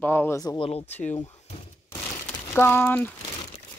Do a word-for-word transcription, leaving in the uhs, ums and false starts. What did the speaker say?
Ball is a little too gone.